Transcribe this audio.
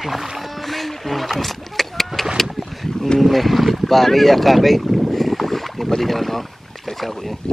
Ini pari ya kari. Ini padinya kawan-kawan. Kita cabut ini.